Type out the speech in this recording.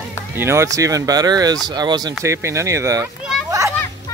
You know what's even better is I wasn't taping any of that.